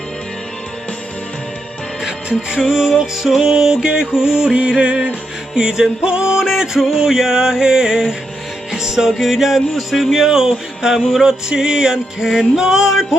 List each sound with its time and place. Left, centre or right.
2.0 s music: centre
6.4 s music: centre
10.2 s music: centre